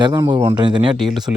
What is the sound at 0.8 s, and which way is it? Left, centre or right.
Speech, centre.